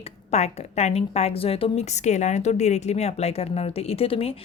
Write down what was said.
Pack, tanning pack जो आहे तो मिक्स केला आणि तो डिरेक्टली मी अप्लाय करणार होते. इथे तुम्ही.